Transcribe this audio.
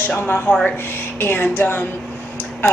On my heart, and.